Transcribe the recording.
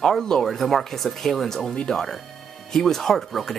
Our lord, the Marquess of Caelin's only daughter. He was heartbroken.